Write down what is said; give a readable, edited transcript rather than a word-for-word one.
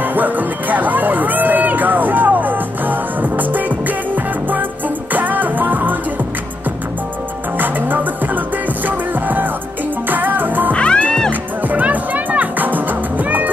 Welcome to California, state of gold. Stay getting that work from California. And all the killers, they show me love in California. Come on, Shayna.